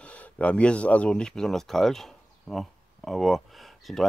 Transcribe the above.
Ja, mir ist es also nicht besonders kalt, ne? Aber es sind